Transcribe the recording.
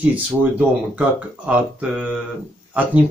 Свой дом как от